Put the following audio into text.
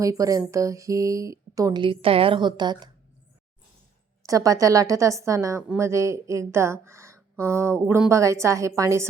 होईपर्यंत ही तोंडली तयार होतात. चपात्या लाटत असताना मध्ये एकदा उघडून बघायचं आहे पाणी.